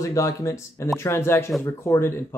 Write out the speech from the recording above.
Documents, and the transaction is recorded in